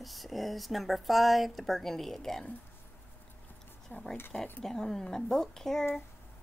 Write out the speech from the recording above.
This is number 5, the burgundy again. So I'll write that down in my book here.